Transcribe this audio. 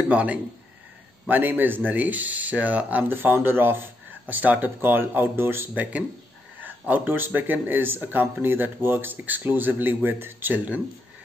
Good morning. My name is Naresh. I'm the founder of a startup called Outdoors Beckon. Outdoors Beckon is a company that works exclusively with children.